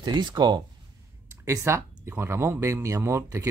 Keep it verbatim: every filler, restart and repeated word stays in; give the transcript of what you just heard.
Este disco, esa de Juan Ramón, Ven mi amor, te quiero.